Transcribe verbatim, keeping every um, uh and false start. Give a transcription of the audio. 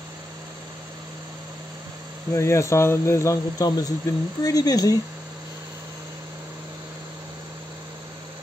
Well, yes, Islanders, Uncle Thomas has been pretty busy.